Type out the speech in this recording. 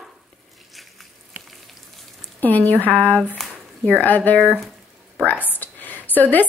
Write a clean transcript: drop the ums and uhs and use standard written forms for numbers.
And you have your other breast. So this